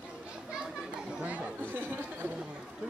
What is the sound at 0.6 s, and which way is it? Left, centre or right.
Children playing, centre.